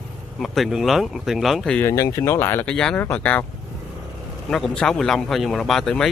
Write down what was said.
Mặt tiền đường lớn, mặt tiền lớn thì Nhân xin nói lại là cái giá nó rất là cao. Nó cũng 65 thôi nhưng mà là 3 tỷ mấy.